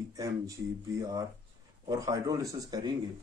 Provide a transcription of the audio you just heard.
MgBr और hydrolysis करेंगे।